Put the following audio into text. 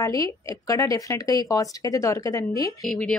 ఎక్కడ డెఫినెట్గా ఈ కాస్ట్కి అయితే దొరకదండి. ఈ వీడియో.